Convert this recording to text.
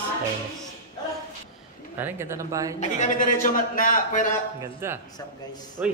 Ayun. Parang ganda ng bahay niyo. Aki kami diretso na pwera. Ang ganda. What's up, guys? Uy.